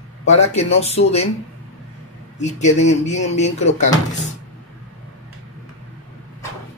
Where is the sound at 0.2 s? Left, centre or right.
Centre.